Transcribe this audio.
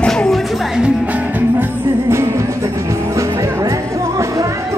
Would you buy?